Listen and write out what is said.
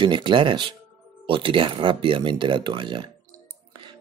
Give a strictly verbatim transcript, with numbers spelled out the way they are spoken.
Claras o tirás rápidamente la toalla.